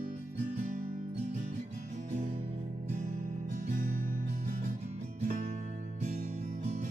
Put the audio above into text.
(no speech)